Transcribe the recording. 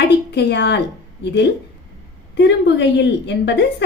படிக்கையால். இதில் திரும்புகையில் என்பது.